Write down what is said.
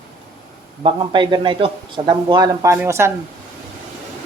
Bangkang fiber na ito sa Dambuhalang Pamiwasan.